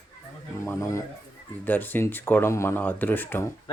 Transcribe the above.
మనం దర్శించుకోవడం మన అదృష్టం.